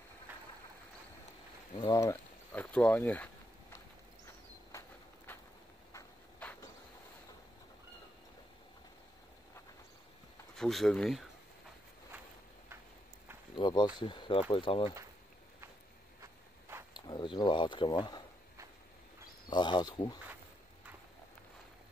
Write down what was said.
Máme aktuálně 6:30. Lapáci chrápají tamhle za těmi lahátkama. Na lahátku.